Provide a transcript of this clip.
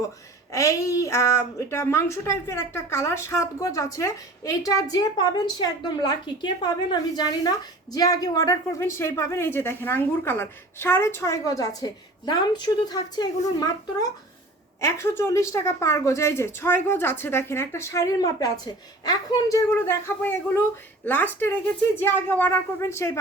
এই এটা মাংস টাইপের একটা কালার, 7 গজ আছে। এইটা যে পাবেন সে একদম লাকি, কে পাবেন আমি জানি না, যে আগে অর্ডার করবেন সেই পাবেন। এই যে দেখেন আঙ্গুর কালার, 6.5 গজ আছে। দাম শুধু থাকছে এগুলোর মাত্র 140 টাকা পার গজ। এই যে 6 গজ আছে দেখেন, একটা শাড়ির মাপে আছে। এখন যেগুলো দেখাবো এগুলো লাস্টে রেখেছি, যে আগে অর্ডার করবেন সেই।